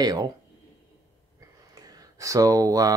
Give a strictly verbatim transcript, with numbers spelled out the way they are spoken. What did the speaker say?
So uh,